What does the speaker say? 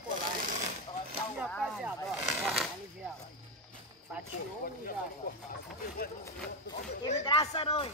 Aqui, rapaziada, ó, manivela. Fatiou um já. Teve graça não, hein?